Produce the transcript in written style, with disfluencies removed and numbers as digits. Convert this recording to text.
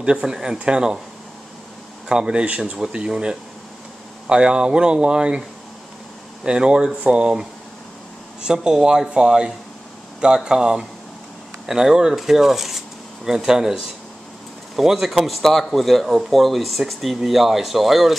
Different antenna combinations with the unit. I went online and ordered from simplewifi.com, and I ordered a pair of antennas. The ones that come stock with it are reportedly 6 dBi, so I ordered